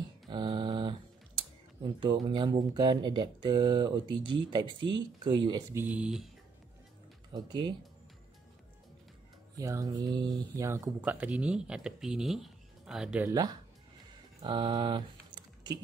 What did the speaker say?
Untuk menyambungkan adapter OTG Type C ke USB. Okey. Yang ni yang aku buka tadi ni, kat tepi ni adalah kick.